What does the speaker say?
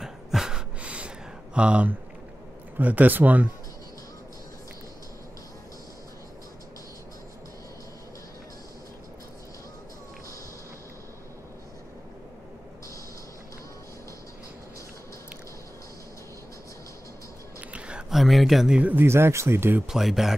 But this one, I mean, again, these actually do play back.